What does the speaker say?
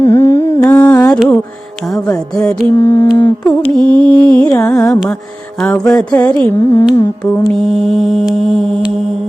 అవధరింపుమీ Rama అవధరింపుమీ.